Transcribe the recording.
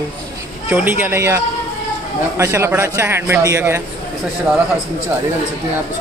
चोली कह लें या माशाल्लाह बड़ा अच्छा हैंडमेड दिया गया है। इसका शरारा था, इसके नीचे आ जाएगा, ले सकते हैं आप।